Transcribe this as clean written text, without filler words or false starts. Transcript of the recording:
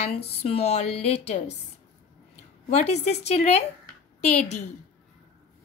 And small letters. What is this, children? Teddy.